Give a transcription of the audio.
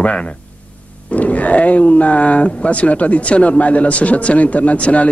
Romana. È quasi una tradizione ormai dell'Associazione Internazionale.